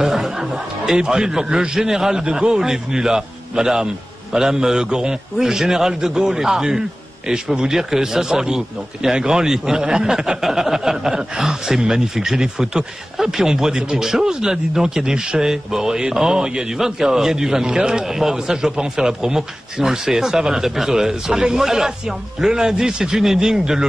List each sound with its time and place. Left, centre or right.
0.0 s a man's voice: centre